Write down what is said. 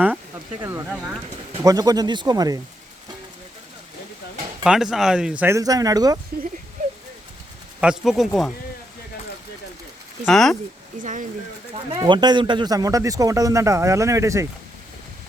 కొంచెం కొంచెం తీసుకో మరి. పాండి సైదుల స్వామిని అడుగు. పసుపు కుంకుమ. వంటది ఉంటుంది చూడు స్వామి, వంట తీసుకో, వంటది ఉందంట, అది అలానే పెట్టేసాయి.